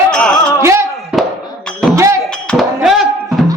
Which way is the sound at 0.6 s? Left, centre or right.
Right.